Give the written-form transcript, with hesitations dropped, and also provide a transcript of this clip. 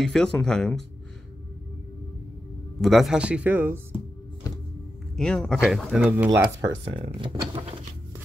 You feel sometimes. But that's how she feels. Yeah, okay. And then the last person.